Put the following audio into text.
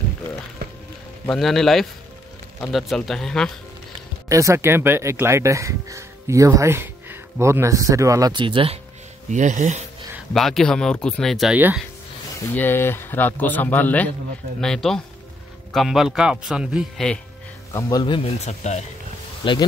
बंजानी life, अंदर चलते हैं। हाँ, ऐसा कैंप है, एक लाइट है, ये भाई बहुत नेसेसरी वाला चीज़ है, ये है। बाकी हमें और कुछ नहीं चाहिए। ये रात को संभाल ले, नहीं तो कंबल का ऑप्शन भी है, कंबल भी मिल सकता है, लेकिन।